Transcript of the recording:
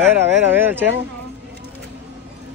A ver, a ver, a ver, el Chemo.